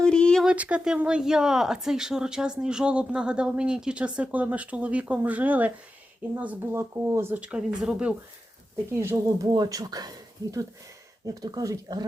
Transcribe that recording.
Корівочка ти моя! А цей широчезний жолоб нагадав мені ті часи, коли ми з чоловіком жили, і в нас була козочка, він зробив такий жолобочок. І тут, як то кажуть,